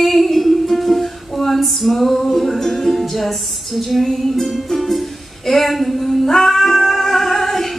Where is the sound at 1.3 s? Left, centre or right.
Centre.